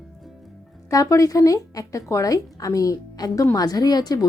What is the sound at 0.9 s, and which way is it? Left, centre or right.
Speech, left.